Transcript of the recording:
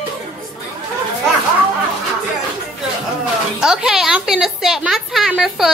Okay, I'm finna set my timer for